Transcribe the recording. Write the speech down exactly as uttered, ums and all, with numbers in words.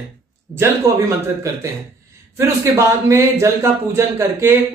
जल को अभिमंत्रित करते हैं। फिर उसके बाद में जल का पूजन करके।